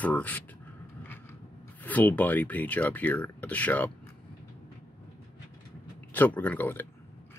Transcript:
First full body paint job here at the shop. So we're going to go with it.